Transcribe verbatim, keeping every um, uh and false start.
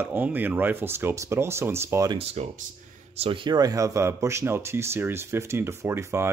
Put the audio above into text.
Only in rifle scopes, but also in spotting scopes. So here I have a Bushnell T-Series fifteen to forty-five.